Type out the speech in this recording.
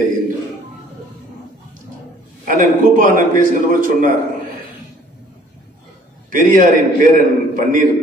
என்று. அண்ணன் கூப்பா அண்ணன் பேசுகிற போது சொன்னார், பெரியாரின் பேரன் பன்னீர்.